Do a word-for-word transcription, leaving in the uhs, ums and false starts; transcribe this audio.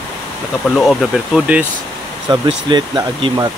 Nakapaloob na bertudes sa bracelet na agimat.